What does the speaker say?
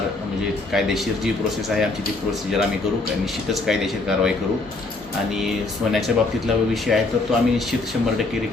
म्हणजे कायदेशीर जी प्रोसेस आहे आमची, ती प्रोसिजर आम्ही करू, निश्चितच कायदेशीर कारवाई करू. आणि सोन्याच्या बाबतीतला विषय आहे तर तो आम्ही निश्चित 100%.